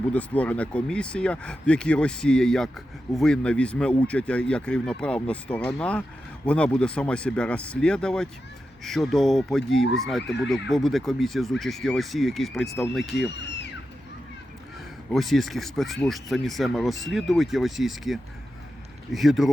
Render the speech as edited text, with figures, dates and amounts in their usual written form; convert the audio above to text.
Буде створена комісія, в якій Росія як винна візьме участь як рівноправна сторона. Вона буде сама себе розслідувати щодо подій. Ви знаєте, буде комісія з участі Росії, якісь представники російських спецслужб самі себе розслідують, і російські.